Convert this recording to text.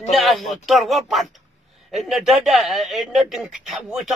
Nniɣ-as trois pattes. Inna-d ala, inna-d nekk ttḥewwiseɣ.